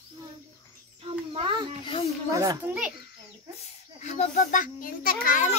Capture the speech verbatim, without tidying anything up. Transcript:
అమ్మా వస్తుంది. అబ్బబ్బబ్బా, ఎంత కారం.